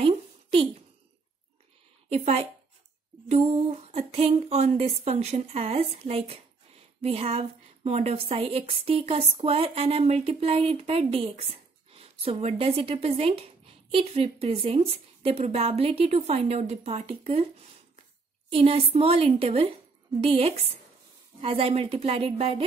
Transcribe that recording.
T. If I do a thing on this function as like we have mod of psi xt ka square and I multiply it by dx. So what does it represent? It represents the probability to find out the particle in a small interval dx as I multiplied it by